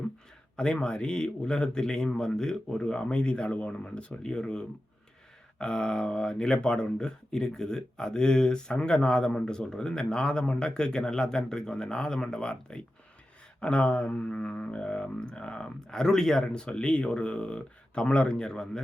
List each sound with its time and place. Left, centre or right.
0.5 s speech: centre